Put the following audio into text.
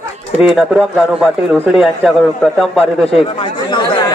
श्री नथुराम जानू पाटील उसडे यांच्याकडून प्रथम पारितोषिक.